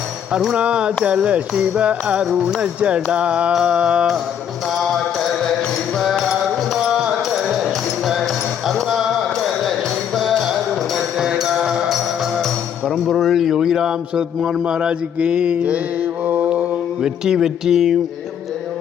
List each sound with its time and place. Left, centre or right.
0.3 s a man's voice: centre
1.0 s music: centre
2.5 s a man's voice: centre
4.8 s mantra: centre
6.0 s music: centre
6.8 s music: centre
13.1 s a man's voice: centre
16.2 s mantra: right
17.0 s a man's voice: centre